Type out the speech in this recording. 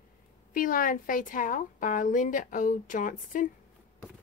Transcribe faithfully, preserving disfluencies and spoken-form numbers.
Feline Fatale by Linda O. Johnston.